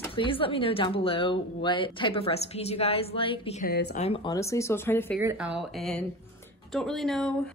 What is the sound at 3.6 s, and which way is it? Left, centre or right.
Speech, left.